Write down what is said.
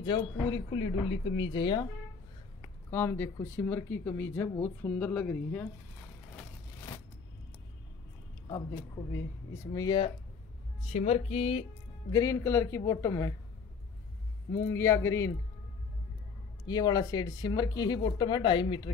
जब पूरी खुली डुली कमीज है, या काम देखो, सिमर की कमीज है, बहुत सुंदर लग रही है। अब देखो भी इसमें यह सिमर की ग्रीन कलर की बॉटम है, मूंगिया ग्रीन, ये वाला शेड सिमर की ही बॉटम है, 2.5 मीटर।